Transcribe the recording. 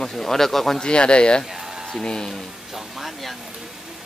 Oh, ada kuncinya ada ya. Sini. Cuman yang